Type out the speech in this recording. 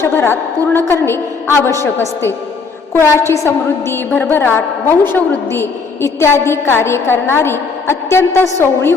वर्षभरात पूर्ण करणे आवश्यक असते. कुळाची समृद्धी, भरभराट, वंशवृद्धी इत्यादी कार्ये करणारी अत्यंत सोवळी.